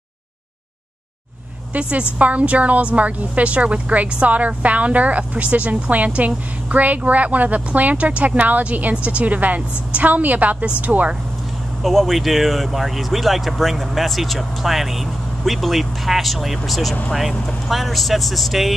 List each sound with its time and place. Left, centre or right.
1.7 s a woman's voice: right
11.8 s speech: centre